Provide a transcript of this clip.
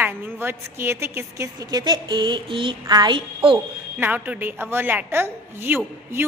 Rhyming words किए थे, किस किस किए थे? A E I O. Now today our letter U.